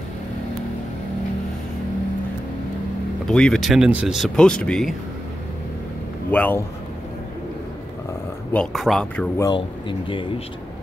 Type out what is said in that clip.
I believe attendance is supposed to be well cropped or well engaged.